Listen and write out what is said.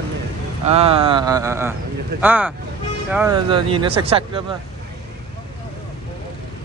Giờ nhìn nó sạch sạch luôn rồi.